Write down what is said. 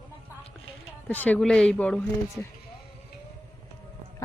তো সেগুলো এই বড় হয়েছে।